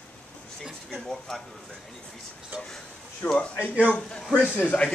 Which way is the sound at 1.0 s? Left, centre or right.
Centre.